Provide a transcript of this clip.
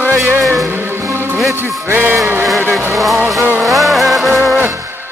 Et tu fais d'étranges rêves.